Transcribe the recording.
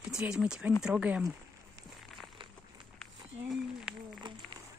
Медведь, мы тебя не трогаем. Я не буду.